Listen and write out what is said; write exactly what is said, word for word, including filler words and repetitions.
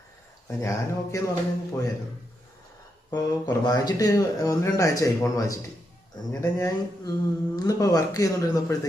അപ്പം ഞാൻ ഓക്കെ എന്ന് പറഞ്ഞ് പോയായിരുന്നു. അപ്പോൾ കുറേ വാങ്ങിച്ചിട്ട് ഒന്ന് രണ്ടാഴ്ചയായി ഫോൺ വാങ്ങിച്ചിട്ട്. അങ്ങനെ ഞാൻ ഇന്നിപ്പോൾ വർക്ക് ചെയ്തുകൊണ്ടിരുന്നപ്പോഴത്തേക്ക്.